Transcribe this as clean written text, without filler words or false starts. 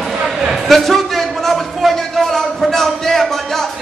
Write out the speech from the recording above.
The truth is, when I was 4 years old, I was pronounced dead by doctors.